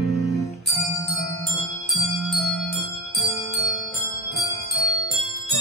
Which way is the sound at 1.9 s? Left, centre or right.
Centre.